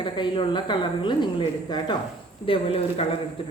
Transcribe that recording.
കയ്യിലുള്ള കളറുകൾ നിങ്ങൾ എടുക്കുക കേട്ടോ. ഇതേപോലെ ഒരു കളർ എടുത്തിട്ടുണ്ട്.